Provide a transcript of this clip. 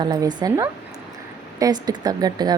వేసాను. టేస్ట్కి తగ్గట్టుగా.